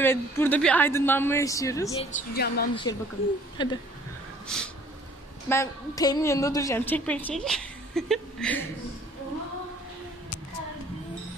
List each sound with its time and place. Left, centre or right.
0.0 s speech: centre
2.1 s a woman's voice: left
2.7 s speech: centre
4.5 s a woman's voice: centre